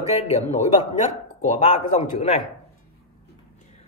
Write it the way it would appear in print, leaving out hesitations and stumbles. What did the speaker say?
Cái điểm nổi bật nhất của ba cái dòng chữ này.